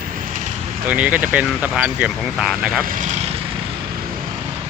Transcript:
ตรงนี้ก็จะเป็นสะพานเปี่ยมพงสารนะครับ